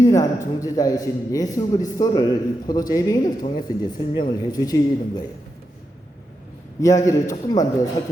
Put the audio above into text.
유일한 중재자이신 예수 그리스도를 이 포도 재배인을 통해서 이제 설명을 해 주시는 거예요. 이야기를 조금만 더.